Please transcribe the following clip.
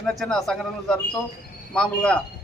చిన్న చిన్న సంఘటనలు జరుగుతూ మామూలుగా.